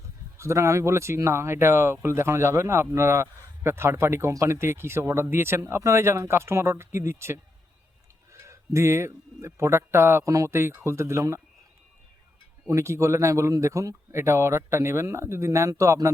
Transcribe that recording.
সুতরাং আমি বলেছি না, এটা খুলে দেখানো যাবে না, আপনারা একটা third party company থেকে কী সব অর্ডার দিয়েছেন আপনারাই জানেন, কাস্টমার অর্ডার কী দিচ্ছে। দিয়ে প্রোডাক্টটা কোনো মতেই খুলতে দিলাম না। উনি কী করলেন, আমি বললাম দেখুন এটা অর্ডারটা নেবেন না, যদি নেন তো আপনার।